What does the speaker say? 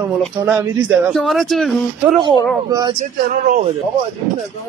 ملاق تا نمیری زدم. شماره تو بگو. تو رو قرآن بچه تهران راه بده. بابا دیوونه.